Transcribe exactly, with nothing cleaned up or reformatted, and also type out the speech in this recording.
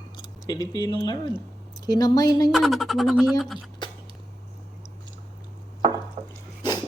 Pilipino nga ron. Kinamay na niya. Walang hiya.